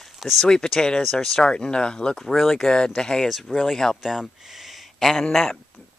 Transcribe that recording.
The sweet potatoes are starting to look really good. The hay has really helped them. And that